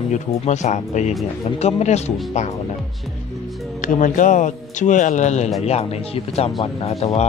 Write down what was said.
YouTube มา3 ปีเนี่ยมันก็ไม่ได้สูญเปล่านะ คือมันก็ช่วยอะไรหลาย ๆ อย่างในชีวิตประจำวันนะแต่ว่า